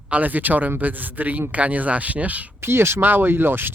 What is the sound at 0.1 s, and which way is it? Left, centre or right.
Speech, right.